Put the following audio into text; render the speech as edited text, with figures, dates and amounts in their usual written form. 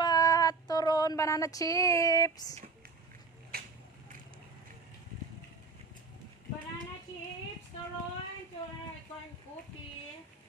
Turon, banana chips. Banana chips, turon, corn coffee.